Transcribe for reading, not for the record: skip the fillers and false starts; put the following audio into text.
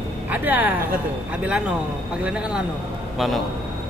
Ada. Apa tuh? Abelano. Panggilannya kan Lano. Lano.